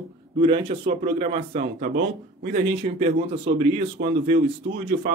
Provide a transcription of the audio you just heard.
durante a sua programação, tá bom? Muita gente me pergunta sobre isso quando vê o estúdio, fala: